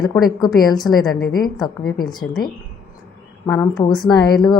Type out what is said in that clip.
కూడా ఎక్కువ పీల్చలేదండి, ఇది తక్కువే పీల్చింది. మనం పూసిన ఆయిల్.